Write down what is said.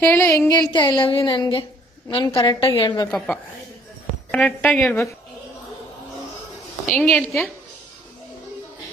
ಹೇಳು, ಹೆಂಗೆ ಹೇಳ್ತೀಯ I love you ನನಗೆ? ನಾನು ಕರೆಕ್ಟಾಗಿ ಹೇಳ್ಬೇಕಪ್ಪ, ಕರೆಕ್ಟಾಗಿ ಹೇಳ್ಬೇಕು. ಹೆಂಗೆ ಹೇಳ್ತೀಯ?